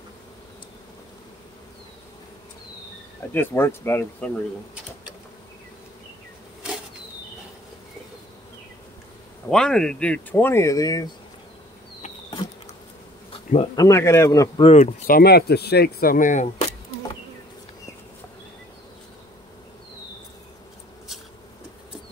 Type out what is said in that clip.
It just works better for some reason. I wanted to do 20 of these, but I'm not going to have enough brood, so I'm going to have to shake some in.